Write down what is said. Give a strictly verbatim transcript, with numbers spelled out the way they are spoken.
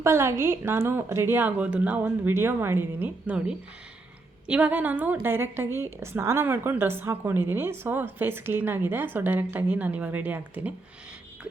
ಸಿಂಪಲ್ಲಾಗಿ ನಾನು ರೆಡಿ ಆಗೋದನ್ನು ಒಂದು ವಿಡಿಯೋ ಮಾಡಿದ್ದೀನಿ ನೋಡಿ. ಇವಾಗ ನಾನು ಡೈರೆಕ್ಟಾಗಿ ಸ್ನಾನ ಮಾಡ್ಕೊಂಡು ಡ್ರೆಸ್ ಹಾಕ್ಕೊಂಡಿದ್ದೀನಿ. So face ಕ್ಲೀನಾಗಿದೆ. ಸೊ ಡೈರೆಕ್ಟಾಗಿ ನಾನು ಇವಾಗ ರೆಡಿ ಆಗ್ತೀನಿ.